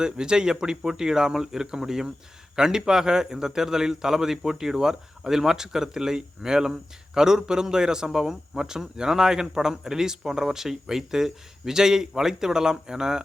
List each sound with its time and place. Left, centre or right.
0.0 s a man's voice: centre